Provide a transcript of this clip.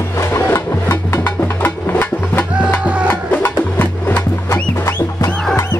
(no speech)